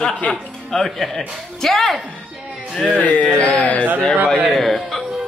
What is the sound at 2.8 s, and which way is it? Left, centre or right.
Speech, left.